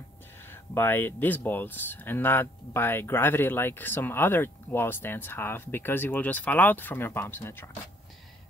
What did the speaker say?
By these bolts and not by gravity like some other wall stands have, because it will just fall out from your pumps in the truck.